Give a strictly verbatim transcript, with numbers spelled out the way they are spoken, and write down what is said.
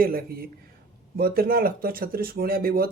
લખીએ. બોતેર ના લખતો છત્રીસ ગુણ્યા બે.